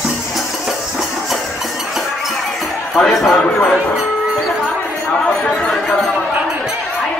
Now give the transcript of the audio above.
പഴയ സ്ഥലം, കുട്ടി പഴയ സ്ഥലം.